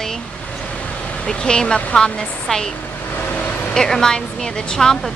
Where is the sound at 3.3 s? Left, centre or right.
Left.